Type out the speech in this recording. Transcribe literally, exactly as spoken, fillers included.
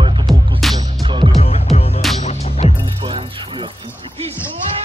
Weiter fokussieren, trage Hörner, Hörner, Rufe ins Schwert.